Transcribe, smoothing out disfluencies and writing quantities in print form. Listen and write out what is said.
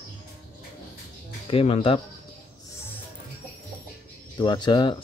Oke, mantap. Itu aja.